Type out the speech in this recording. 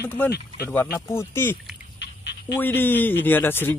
Teman-teman, berwarna putih. Widih, ini ada.